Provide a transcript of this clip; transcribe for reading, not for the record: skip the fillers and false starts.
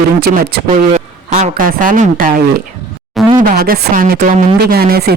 గురించి మర్చిపోయే అవకాశాలు ఉంటాయి. మీ భాగస్వామితో ముందుగానే.